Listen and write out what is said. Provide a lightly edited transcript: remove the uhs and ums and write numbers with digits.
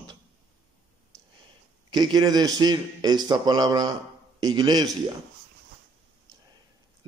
¿Qué quiere decir esta palabra iglesia?